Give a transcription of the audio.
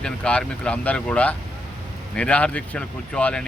కార్మికులు అందరూ కూడా నిరాహార దీక్షలు కూర్చోవాలని.